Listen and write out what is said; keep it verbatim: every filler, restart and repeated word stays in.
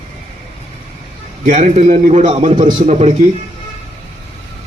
గ్యారంటీలన్నీ కూడా అమలు పరుస్తున్నప్పటికీ.